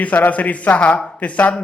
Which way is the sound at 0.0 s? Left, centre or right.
Left.